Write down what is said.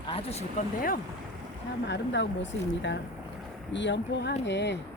놔주실 건데요. 참 아름다운 모습입니다. 이 연포항에.